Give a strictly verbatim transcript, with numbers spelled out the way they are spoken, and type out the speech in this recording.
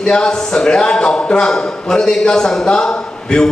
त्या सगळ्या डॉक्टरांक परत एकदा सांगता.